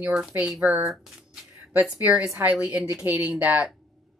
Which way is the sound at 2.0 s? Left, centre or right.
Centre.